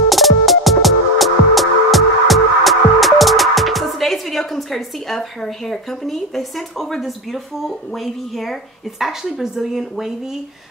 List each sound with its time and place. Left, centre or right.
0.1 s music: centre
9.0 s speech: centre